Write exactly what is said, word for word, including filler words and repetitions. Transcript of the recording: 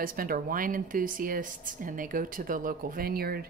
Husband are wine enthusiasts, and they go to the local vineyard.